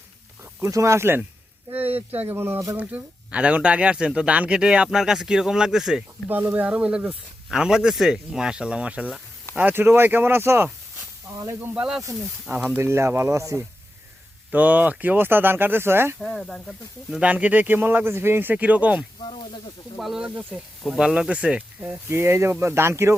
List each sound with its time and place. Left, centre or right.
0.6 s a man's voice: right
2.7 s speech: centre
6.2 s a man's voice: right
11.7 s a man's voice: centre
12.8 s speech: right
14.5 s a man's voice: centre
16.1 s speech: centre
17.2 s a man's voice: centre
20.0 s speech: centre
21.8 s speech: right